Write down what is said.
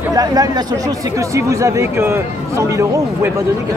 La seule chose, c'est que si vous avez que 100 000 euros, vous ne pouvez pas donner.